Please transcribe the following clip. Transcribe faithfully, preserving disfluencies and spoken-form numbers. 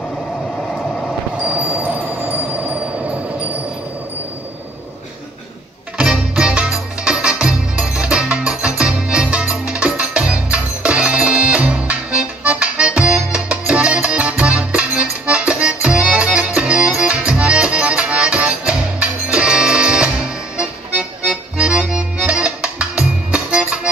(no speech)